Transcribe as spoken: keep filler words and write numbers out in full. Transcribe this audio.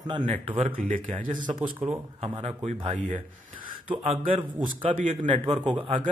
अपना नेटवर्क लेके आए। जैसे सपोज करो हमारा कोई भाई है, तो अगर उसका भी एक नेटवर्क होगा, अगर।